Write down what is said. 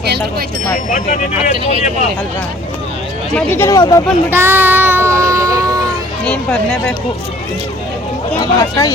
ಬಂದಾಗ ಒಂಚೂರು ಮಾಡ್ಕೊಂಡು ಅಲ್ವಾ? ಮಧ್ಯದಲ್ಲಿ ಒಬ್ಬ ಬಂದ್ಬಿಟ್ಟ. ನೀನು ಬರಲೇಬೇಕು ನಿಮ್ಮ ಅಕ್ಕ.